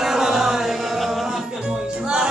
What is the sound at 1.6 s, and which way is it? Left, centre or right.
Music, right.